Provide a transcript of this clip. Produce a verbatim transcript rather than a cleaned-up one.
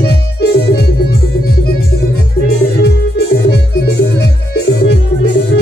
(no speech)